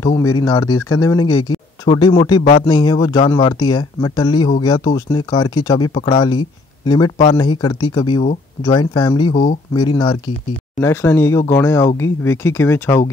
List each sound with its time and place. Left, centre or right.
0.0 s speech: centre